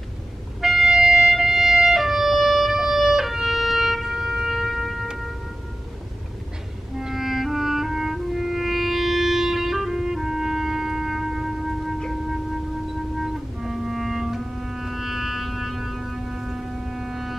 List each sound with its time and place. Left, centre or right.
0.6 s music: centre
2.7 s music: centre
7.0 s clarinet: centre
13.2 s clarinet: centre